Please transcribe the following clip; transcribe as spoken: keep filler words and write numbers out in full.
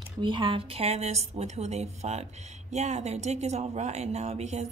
We have careless with who they fuck. Yeah, their dick is all rotten now because